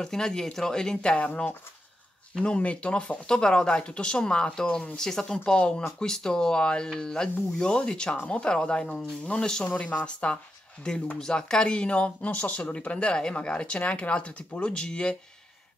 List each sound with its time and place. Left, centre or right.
0.0 s speech: centre
1.1 s speech: left
9.8 s speech: left